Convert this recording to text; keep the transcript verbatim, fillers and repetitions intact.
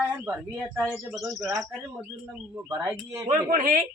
ભરવી અત્યારે તે બધું ભેળા કરી મજૂરને ભરાઈ દઈએ. કોણ કોણ હે?